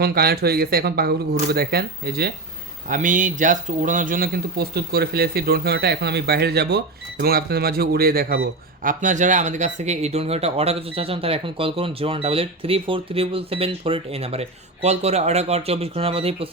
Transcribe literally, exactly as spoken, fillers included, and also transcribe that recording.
এখন কানেক্ট হয়ে গেছে, এখন পাখাগুলো ঘুরবে। দেখেন, এই যে আমি জাস্ট উড়ানোর জন্য কিন্তু প্রস্তুত করে ফেলেছি ড্রোন ক্যামেরাটা। এখন আমি বাইরে যাব এবং আপনাদের মাঝে উড়িয়ে দেখাবো। আপনারা যারা আমাদের কাছ থেকে এই ড্রোন ক্যামেরাটা অর্ডার করতে চাচ্ছেন, তারা এখন কল করুন zero one double eight three four three seven four eight এই নাম্বারে কল করে অর্ডার করার চব্বিশ ঘন্টার মধ্যেই।